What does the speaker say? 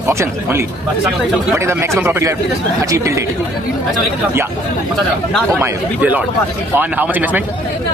Option only. What is the maximum profit you have achieved till date? Yeah. Oh my dear Lord. On how much investment?